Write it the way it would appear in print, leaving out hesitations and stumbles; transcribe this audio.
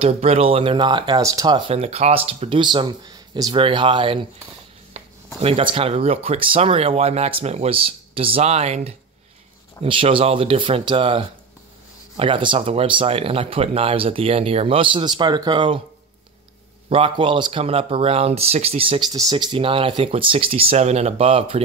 They're brittle and they're not as tough, and the cost to produce them is very high. And I think that's kind of a real quick summary of why Maxamet was designed, and shows all the different, I got this off the website, and I put knives at the end here. Most of the Spyderco Rockwell is coming up around 66 to 69, I think with 67 and above pretty